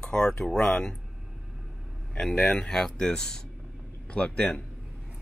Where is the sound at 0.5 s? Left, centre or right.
Centre.